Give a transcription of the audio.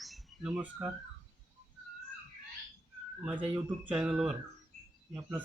नमस्कार, माझ्या यूट्यूब चॅनलवर मी आपलं.